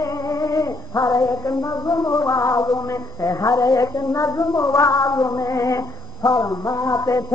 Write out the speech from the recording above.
हर एक नज़्म वाज़ में, हर एक नज़्म वाज़ में फरमाते।